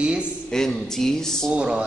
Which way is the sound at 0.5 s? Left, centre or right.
Centre.